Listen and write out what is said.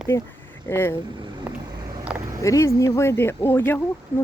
Різні види одягу. Ну,